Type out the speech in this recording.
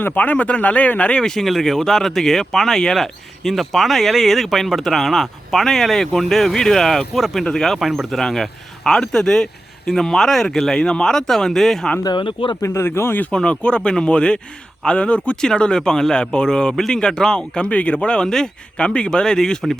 இந்த பனை மரத்தில் நிறைய நிறைய விஷயங்கள் இருக்குது. உதாரணத்துக்கு பனை இலை. இந்த பனை இலையை எதுக்கு பயன்படுத்துகிறாங்கன்னா, பனை இலையை கொண்டு வீடு கூரை பின்னுறதுக்காக பயன்படுத்துகிறாங்க. அடுத்தது இந்த மரம் இருக்குல்ல, இந்த மரத்தை வந்து அந்த வந்து கூரை பின்னுறதுக்கும் யூஸ் பண்ணுவாங்க. கூரை பின்னும் போது அது வந்து ஒரு குச்சி நடுவில் வைப்பாங்கல்ல, இப்போ ஒரு பில்டிங் கட்டுறோம், கம்பி வைக்கிற போல் வந்து கம்பிக்கு பதிலாக இதை யூஸ் பண்ணி.